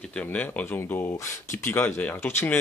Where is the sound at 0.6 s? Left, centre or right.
Left.